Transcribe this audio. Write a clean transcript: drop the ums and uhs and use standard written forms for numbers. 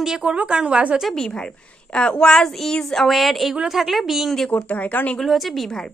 দিয়ে করবো, কারণ ওয়াজ হচ্ছে be verb. Was, is, were এগুলো থাকলে বিইং দিয়ে করতে হয়, কারণ এগুলো হচ্ছে বি ভার্ব।